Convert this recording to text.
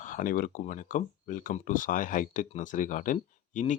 அனைவருக்கும் வணக்கம். Welcome to Sai hitech nursery garden. இன்னைக்கு